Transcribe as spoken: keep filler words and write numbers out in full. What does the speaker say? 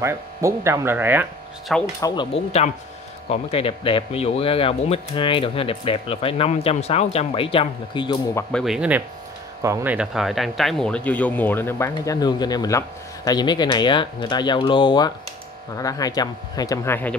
Phải bốn trăm là rẻ, sáu sáu là bốn trăm. Còn mấy cây đẹp đẹp, ví dụ ra bốn mét hai rồi ha, đẹp đẹp là phải năm trăm, sáu trăm, bảy trăm là khi vô mùa bạc bãi biển anh em. Còn cái này là thời đang trái mùa, nó chưa vô mùa nên em bán cái giá nương cho anh em mình lắm. Tại vì mấy cây này á, người ta giao lô á mà nó đã hai trăm, hai trăm hai mươi, hai trăm.